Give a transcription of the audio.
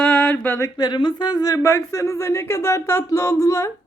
Balıklarımız hazır. Baksanıza ne kadar tatlı oldular.